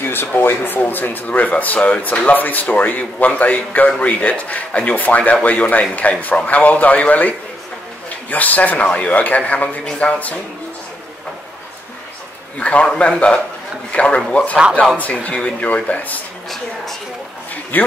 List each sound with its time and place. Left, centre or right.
0.0 s speech: left
12.5 s speech: left
17.7 s speech: left